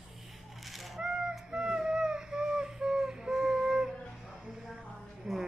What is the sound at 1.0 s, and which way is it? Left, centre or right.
Honk, centre.